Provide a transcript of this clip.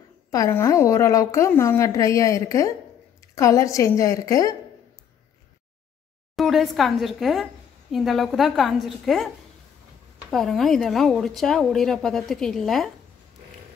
பாருங்கள், ஓரளவுக்கு மாங்காய் ட்ரை ஆகிருக்கு, கலர் சேஞ்ச் ஆகிருக்கு. 2 டேஸ் காஞ்சிருக்கு, இந்த அளவுக்கு தான் காஞ்சிருக்கு. பாருங்கள், இதெல்லாம் ஒடிச்சா ஒடிகிற பதத்துக்கு இல்லை.